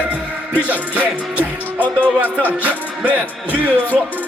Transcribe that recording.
Vision gang on the roster, man, yeah.